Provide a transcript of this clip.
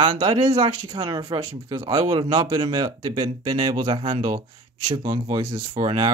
And that is actually kind of refreshing because I would have not been able to handle chipmunk voices for an hour.